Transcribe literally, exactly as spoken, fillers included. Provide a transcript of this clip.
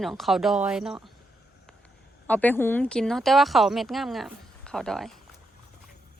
น้องข้าวดอยเนาะ เอาไปหุงกินเนาะแต่ว่าข้าวเม็ดงามๆข้าวดอย